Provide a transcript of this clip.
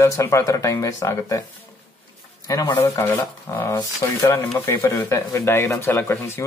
ಸ್ವಲ್ಪ ಆ ಥರ ಟೈಮ್ ವೇಸ್ಟ್ ಆಗುತ್ತೆ, ಏನೋ ಮಾಡೋದಕ್ಕಾಗಲ್ಲ. ಸೊ ಈ ತರ ನಿಮ್ಮ ಪೇಪರ್ ಇರುತ್ತೆ ವಿತ್ ಡಯಾಗ್ರಾಮ್ಸ್ ಎಲ್ಲ ಕ್ವಶನ್ಸ್.